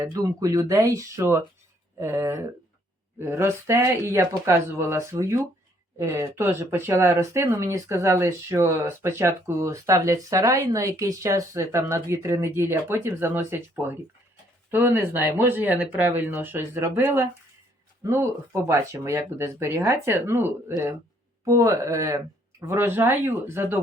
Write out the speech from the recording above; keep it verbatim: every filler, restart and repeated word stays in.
Думку людей, що е, росте, і я показувала свою, е, теж почала рости. Ну, мені сказали, що спочатку ставлять в сарай на якийсь час, е, там на дві-три неділі, а потім заносять в погріб. То не знаю, може, я неправильно щось зробила. Ну, побачимо, як буде зберігатися. Ну, е, по е, врожаю задоволена.